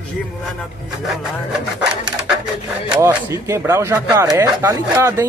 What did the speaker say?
Gimo lá na prisão lá, né? Ó, se quebrar o jacaré, tá ligado, hein?